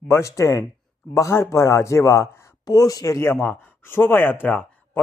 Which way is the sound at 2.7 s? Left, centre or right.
Left.